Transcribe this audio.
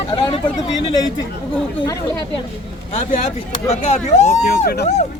അതാണ് ഇപ്പോഴത്തെ feel light. Happy happy happy. Okay okay.